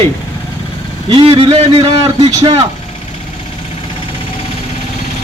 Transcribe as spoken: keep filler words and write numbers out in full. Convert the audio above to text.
ఈ రిలే నిరాహార దీక్ష.